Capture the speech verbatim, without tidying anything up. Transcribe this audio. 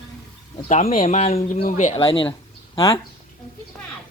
ตามแม่มามันจะมาแวะอะไรนี่นะฮะ สิบห้า